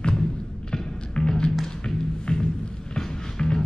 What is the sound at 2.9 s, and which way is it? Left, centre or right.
Music, centre.